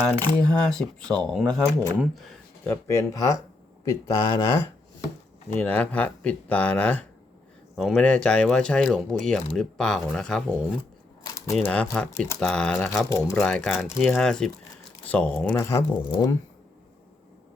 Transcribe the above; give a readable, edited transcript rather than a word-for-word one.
การที่52นะครับผม จะเป็นพระปิดตานะ นี่นะพระปิดตานะ น้องไม่แน่ใจว่าใช่หลวงปู่เอี่ยมหรือเปล่านะครับผม นี่นะพระปิดตานะครับผมรายการที่52นะครับผม